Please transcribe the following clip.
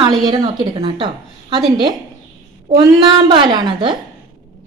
നാളികേരം നോക്കിയെടുക്കണം കേട്ടോ. അതിന്റെ ഒന്നാം പാലാണത്.